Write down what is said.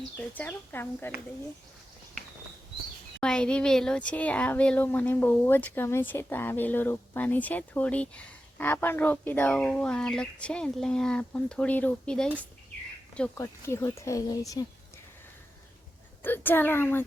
તો ચાલો કામ કરી દઈએ. વાયરી વેલો છે, આ વેલો મને બહુ જ ગમે છે, તો આ વેલો રોપવાની છે થોડી. આ પણ રોપી દઉં, આ અલગ છે એટલે આ પણ થોડી રોપી દઈશ. જો કટકી હો થઈ ગઈ છે. તો ચાલો આમાં.